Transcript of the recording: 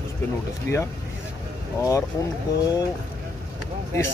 उस पर नोटिस लिया और उनको इस।